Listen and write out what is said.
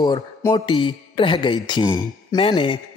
और मोटी रह गई थीं। मैंने।